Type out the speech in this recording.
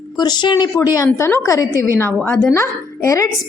ಕುರ್ಶೇಣಿ ಪುಡಿ ಅಂತಲೂ ಕರಿತೀವಿ ನಾವು. ಅದನ್ನು 2.